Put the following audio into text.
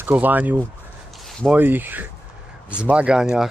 Kowaniu, moich zmaganiach.